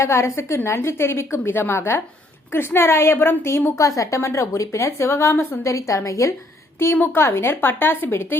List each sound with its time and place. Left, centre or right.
0.0 s a woman's voice: left
3.8 s a woman's voice: left
6.7 s a woman's voice: left